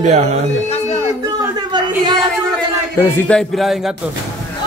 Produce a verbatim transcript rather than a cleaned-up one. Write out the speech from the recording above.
Ajá. Pero sí está inspirada en gatos.